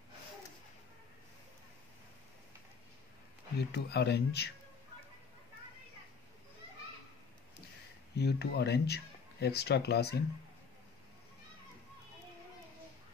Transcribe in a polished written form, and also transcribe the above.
You to arrange extra class in.